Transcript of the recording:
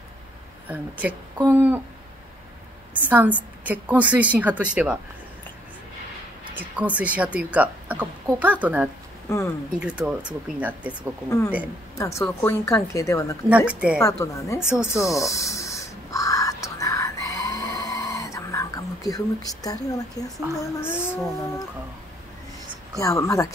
結婚推進派としては、結婚推進派というか、なんかこうパートナーいるとすごくいいなってすごく思って。あ、その婚姻関係ではなくてね。なくて。パートナーね。そうそう。パートナーね。でもなんか向き不向きってあるような気がするんだよな。そうなのか。いや、まだ。